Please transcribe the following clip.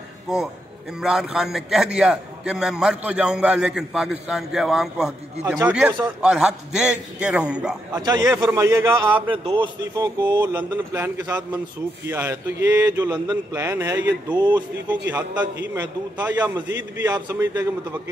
को इमरान खान ने कह दिया कि मैं मर तो जाऊंगा, लेकिन पाकिस्तान के अवाम को हकीकी जमहूरियत और हक दे के रहूंगा। अच्छा, ये फरमाइएगा, आपने दो इस्तीफ़ों को लंदन प्लान के साथ मंसूब किया है, तो ये जो लंदन प्लान है, ये दो इस्तीफ़ों की हद तक ही महदूद था या मजीद भी आप समझते हैं कि मुतवक्के?